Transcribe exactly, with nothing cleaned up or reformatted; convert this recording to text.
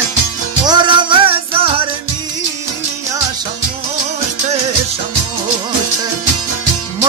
اور زہر میاں شموشتے شموشتے۔